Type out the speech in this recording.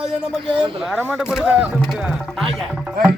நமக. வரமாட்ட. நாய.